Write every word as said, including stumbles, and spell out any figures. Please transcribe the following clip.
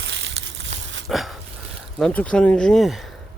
남쪽 산행 중에.